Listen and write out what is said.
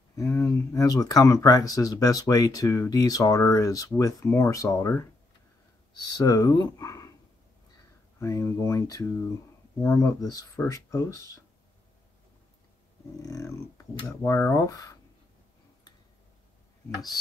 And as with common practices, the best way to desolder is with more solder. So I am going to warm up this first post and pull that wire off. And the